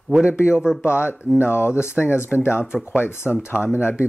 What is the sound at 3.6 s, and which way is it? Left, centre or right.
Speech, right.